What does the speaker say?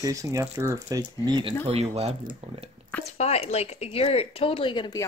Chasing after fake meat until you lab grown it. That's fine. Like, you're totally gonna be